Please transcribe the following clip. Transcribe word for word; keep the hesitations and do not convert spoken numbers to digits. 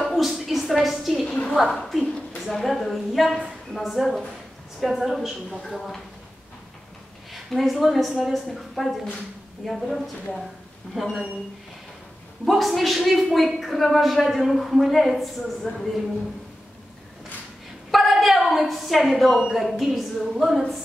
Уст и страстей игла, ты загадывай, я на зелов, спят зародышем два крыла. На изломе словесных впадин я обрел тебя, mon ami. Бог смешлив мой кровожаден ухмыляется за дверьми. Парабеллумы вся недолго, гильзы ломятся.